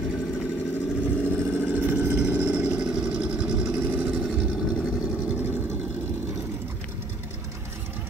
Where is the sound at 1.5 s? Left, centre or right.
Right.